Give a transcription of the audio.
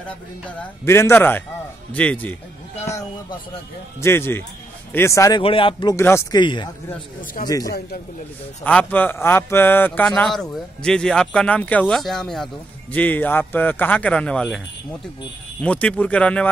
वीरेंद्र राय। जी जी जी जी। ये सारे घोड़े आप लोग गृहस्थ के ही है? जी जी। आप का नाम? जी जी। आपका नाम क्या हुआ? श्याम यादव। जी, आप कहाँ के रहने वाले हैं? मोतीपुर। मोतीपुर के रहने वाले।